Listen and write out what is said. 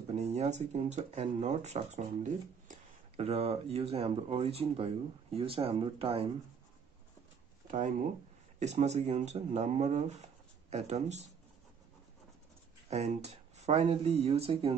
भने यहाँ चाहिँ के हुन्छ, एन not राख्छौँ हामीले र यो चाहिँ हाम्रो ओरिजिन भयो। यो चाहिँ हाम्रो टाइम हो। यसमा चाहिँ के हुन्छ, number of atoms and finally यो चाहिँ के हुन्छ।